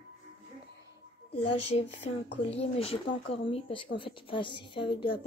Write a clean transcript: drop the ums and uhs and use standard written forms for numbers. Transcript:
Là, j'ai fait un collier, mais j'ai pas encore mis parce qu'en fait, c'est fait avec de la